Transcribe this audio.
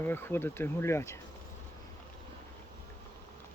Виходити гулять.